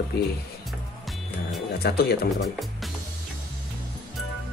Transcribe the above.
Lebih nggak jatuh ya teman-teman.